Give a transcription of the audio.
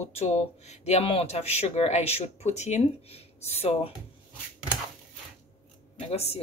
To the amount of sugar I should put in. So I go see.